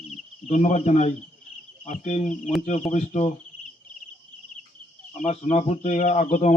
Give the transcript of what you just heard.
ধন্যবাদ জানাই। আজকে মঞ্চে উপবিষ্ট আমার সোনাপুর থেকে আগত।